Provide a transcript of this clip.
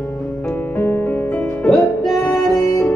But that ain't.